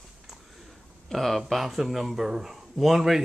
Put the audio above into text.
Bathroom number 1 right